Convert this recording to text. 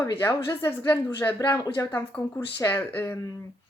Powiedział, że ze względu, że brałam udział tam w konkursie.